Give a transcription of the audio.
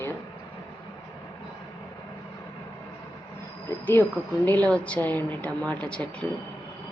ప్రతి ఒక్క కుండీలో వచ్చాయండి టమాటా చెట్లు.